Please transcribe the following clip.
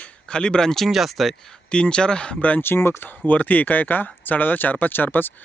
खाली ब्रांचिंग जास्त आहे, 3-4 ब्रांचिंग, मग वरती एका एका झाडाला 4-5 4-5.